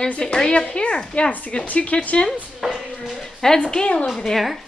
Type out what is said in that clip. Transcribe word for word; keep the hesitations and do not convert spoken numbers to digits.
There's the area up here. Yes, you got two kitchens. That's Gail over there.